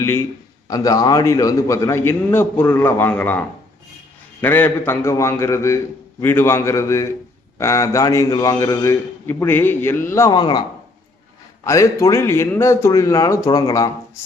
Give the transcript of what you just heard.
அந்த ஆடியில் வந்து பார்த்தீங்கன்னா என்ன பொருள்லாம் வாங்கலாம். நிறைய பேர் தங்கம் வாங்குறது, வீடு வாங்குறது, தானியங்கள் வாங்குறது, இப்படி எல்லாம் வாங்கலாம். அதே தொழில் என்ன தொழில்னாலும் தொடங்கலாம்.